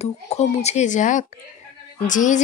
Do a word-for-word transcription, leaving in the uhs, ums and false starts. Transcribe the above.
দুঃখ মুছে যাক। যে।